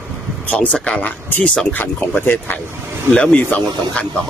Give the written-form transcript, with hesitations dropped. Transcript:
ของสักการะที่สำคัญของประเทศไทย แล้วมีความสำคัญต่อ